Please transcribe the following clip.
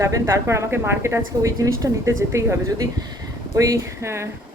যাবেন। তারপর আমাকে মার্কেট আজকে ওই জিনিসটা নিতে যেতেই হবে। যদি ওই।